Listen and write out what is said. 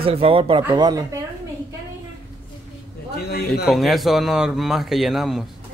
El favor para probarlo. Pepperoni mexicana, hija. Y con eso no más que llenamos.